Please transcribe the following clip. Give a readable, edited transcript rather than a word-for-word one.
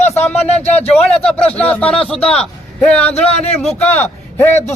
सामान्यांच्या जिव्हाळ्याचा प्रश्न असताना सुद्धा हे आंधळं आणि मुका हे.